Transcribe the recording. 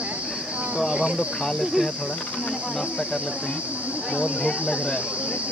तो अब हम लोग खा लेते हैं, थोड़ा नाश्ता कर लेते हैं, बहुत भूख लग रहा है।